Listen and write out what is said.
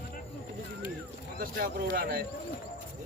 50 টাকা করে ওরা নেয়।